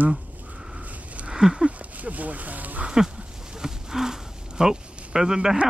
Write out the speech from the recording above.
Good boy, Kylo. Oh, pheasant down.